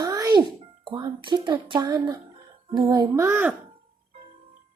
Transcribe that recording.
ความคิดอาจารย์นะเหนื่อยมาก